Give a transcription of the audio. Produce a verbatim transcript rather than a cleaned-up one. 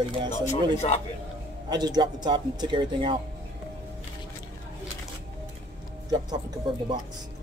Guys, so you really drop it. I just dropped the top and took everything out. Dropped the top of the convertible box.